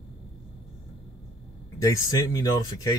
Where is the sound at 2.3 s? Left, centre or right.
Centre.